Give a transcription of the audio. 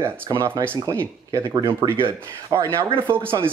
That's coming off nice and clean. Okay, I think we're doing pretty good. All right, now we're gonna focus on these